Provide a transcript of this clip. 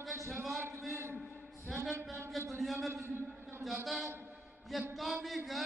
शलवार कमीज सैंडल पहन के दुनिया में जाता है, ये काम ही गैर।